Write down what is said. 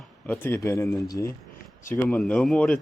어떻게 변했는지. 지금은 너무 오래.